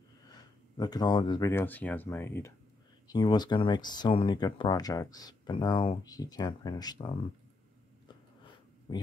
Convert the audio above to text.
Look at all of the videos he has made. He was gonna make so many good projects, but now he can't finish them. We